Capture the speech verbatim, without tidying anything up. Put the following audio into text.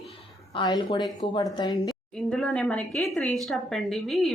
Oil కూడా ఎక్కువ పడతాయండి. ఇందులోనే మనకి త్రీ స్టెప్ అండి ఇవి.